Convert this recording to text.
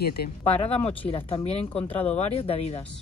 Parada mochilas, también he encontrado varias de Adidas.